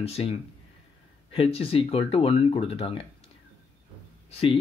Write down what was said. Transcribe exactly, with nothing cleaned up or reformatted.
H is equal to ஒன்னு கொடுத்துட்டாங்க. C.